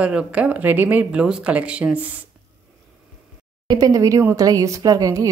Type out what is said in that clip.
இருக்க readymade blouse collections. இப்போ இந்த வீடியோ உங்களுக்கெல்லாம் யூஸ்ஃபுல்லாக இருக்குங்க.